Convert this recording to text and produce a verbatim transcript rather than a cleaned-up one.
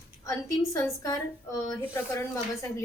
अंतिम संस्कार अ, हे प्रकरण बाबासाहेब.